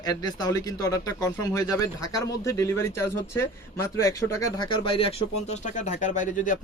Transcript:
Address, তাহলে কিন্তু অর্ডারটা কনফার্ম হয়ে যাবে। ঢাকার মধ্যে ডেলিভারি চার্জ হচ্ছে মাত্র 100 টাকা, ঢাকার বাইরে 150 টাকা। ঢাকার বাইরে যদি আপনি